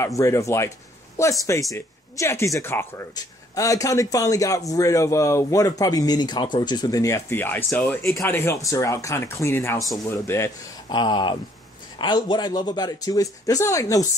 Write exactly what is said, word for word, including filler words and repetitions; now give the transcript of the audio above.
Rid of, like, let's face it, Jackie's a cockroach. Uh, kind of finally got rid of uh, one of probably many cockroaches within the F B I, so it kind of helps her out, kind of cleaning house a little bit. Um, I, what I love about it, too, is there's not like no